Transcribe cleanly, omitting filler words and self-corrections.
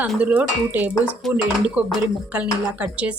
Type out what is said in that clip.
అందులో 2 table spoon ఎండు కొబ్బరి ముక్కల్ని ఇలా కట్ చేసి.